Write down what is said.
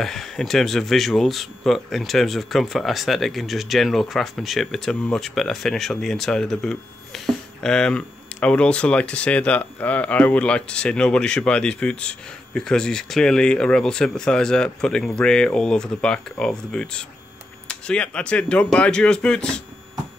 In terms of visuals, but in terms of comfort, aesthetic and just general craftsmanship, it's a much better finish on the inside of the boot. I would also like to say that I would like to say nobody should buy these boots because he's clearly a rebel sympathizer, putting Rey all over the back of the boots. So yeah, that's it. Don't buy Gio's boots.